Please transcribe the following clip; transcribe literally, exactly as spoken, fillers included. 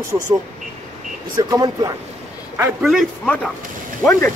So so. It's a common plan. I believe, madam, when the